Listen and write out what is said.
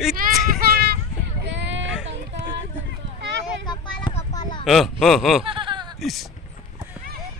Kapala, kapala.